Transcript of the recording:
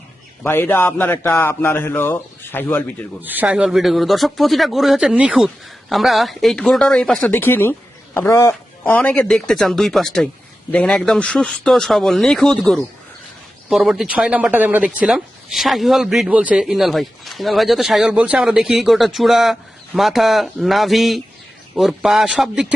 ভাই, এটা আপনার একটা আপনার হলো শাহিওয়াল বিটের গরু। শাহিওয়াল ব্রিডের গরু। দর্শক, প্রতিটা গরু হচ্ছে নিখুঁত। আমরা এই গরুটারও এই পাশটা দেখিয়ে নিই, আপনারা অনেকে দেখতে চান দুই পাশটাই। দেখেন, একদম সুস্থ সবল নিখুঁত গরু। পরবর্তী 6 নাম্বারটাতে আমরা দেখছিলাম শাহিওয়াল ব্রিড বলছে ইনাল ভাই। ইনাল ভাই যেহেতু শাহিওয়াল বলছে, আমরা দেখি গরুটা চূড়া, মাথা, নাভি, ওর পা সব দিক থেকে।